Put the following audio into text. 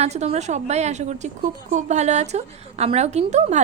আছো তোমরা সবাই? আশা করছি খুব খুব ভালো আছো। আমরাও কিন্তু ভালো।